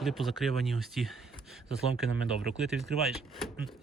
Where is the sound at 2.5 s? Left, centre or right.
Centre.